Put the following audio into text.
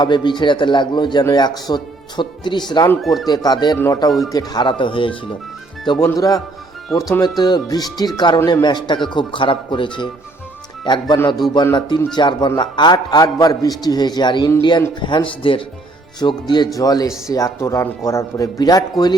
বিছড়াতে লাগলো যেন 136 রান করতে তাদের 9টা উইকেট হারাতে হয়েছিল। তো বন্ধুরা, প্রথমে তো বৃষ্টির কারণে ম্যাচটাকে খুব খারাপ করেছে। একবার না, দুবার না, তিন চারবার না, আটবার বৃষ্টি হয়েছে। আর ইন্ডিয়ান ফ্যান্সদের চোখ দিয়ে জল এসছে এত রান করার পরে। বিরাট কোহলি।